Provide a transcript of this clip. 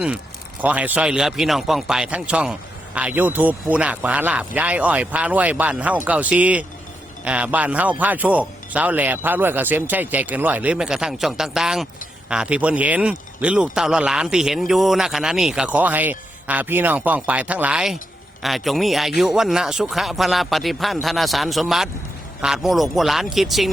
ขอให้ซอยเหลือพี่น้องป้องไปทั้งช่องยูทูบปูนาคมหาลาภ ยายอ้อยพารวย บ้านเฮา 94 บ้านเฮาพาโชค สาวแหล่พารวย เกษมชัยใจเกินร้อย หรือแม้กระทั่งช่องต่างๆ ที่เพิ่นเห็น หรือลูกเต้าหลานที่เห็นอยู่ ณ ขณะนี้ก็ขอให้พี่น้องป้องปายทั้งหลาย จงมีอายุ วรรณะ สุขะ พละ ปฏิภาณ ธนสารสมบัติ หาดหมู่ลูกหมู่หลานคิดสิ่ง